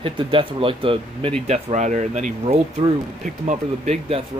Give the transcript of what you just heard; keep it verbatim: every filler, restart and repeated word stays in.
Hit the death, like the mini Death Rider, and then he rolled through, picked him up for the big Death.